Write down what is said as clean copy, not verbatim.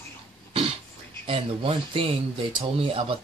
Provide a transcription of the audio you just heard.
And the one thing they told me about